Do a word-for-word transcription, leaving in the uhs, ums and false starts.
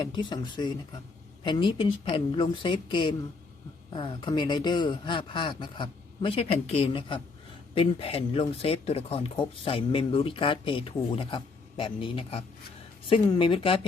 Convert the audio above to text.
ผ่นที่สั่งซื้อนะครับ แผ่นนี้เป็นแผ่นลงเซฟเกม คาเมนไรเดอร์ห้าภาคนะครับ ไม่ใช่แผ่นเกมนะครับ เป็นแผ่นลงเซฟตัวละครครบใส่ Memory Card Play ทู นะครับ แบบนี้นะครับ ซึ่ง Memory Card.